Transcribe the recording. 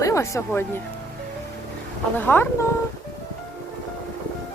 Злива сьогодні. Але гарно.